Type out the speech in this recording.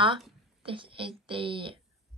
This is the